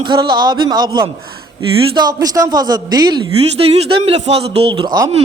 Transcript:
Ankaralı abim ablam %60'dan fazla değil, %100'den bile fazla doldur. Ama